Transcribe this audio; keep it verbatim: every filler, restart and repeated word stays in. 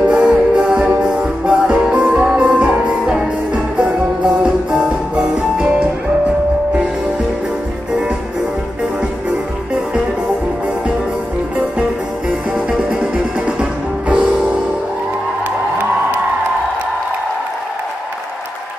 (no speech)